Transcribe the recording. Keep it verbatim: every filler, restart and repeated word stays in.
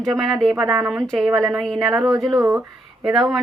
కొంచెమైనా దీపదానము చేయవలెను. ఈ నెల రోజులు విధవ.